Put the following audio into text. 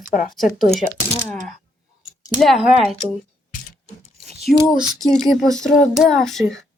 Вправ, це точно. А, лягай тут. Йо, скільки пострадавших.